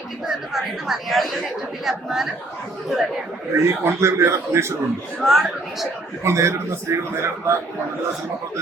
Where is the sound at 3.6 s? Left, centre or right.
Right.